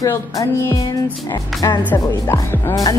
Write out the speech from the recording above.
Grilled onions and cebollita. And